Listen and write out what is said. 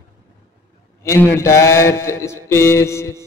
In that space.